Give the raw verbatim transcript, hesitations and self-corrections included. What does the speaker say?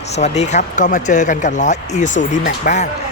สวัสดีครับ ก็มาเจอกันกับล้อ Isuzu D-Max บ้าง